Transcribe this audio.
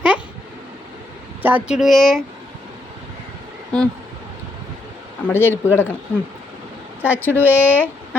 ചാച്ചിടുവേ. നമ്മുടെ ചെരുപ്പ് കിടക്കണം. ചാച്ചിടുവേ.